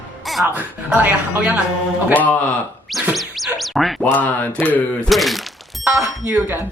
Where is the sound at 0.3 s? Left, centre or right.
Centre.